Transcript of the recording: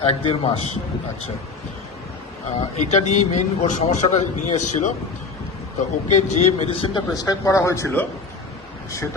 1-1.5 মাস। আচ্ছা, এটা নিয়েই মেন ওর সমস্যাটা নিয়ে এসেছিল। তো ওকে যে মেডিসিনটা প্রেসক্রাইব করা হয়েছিল সেটা।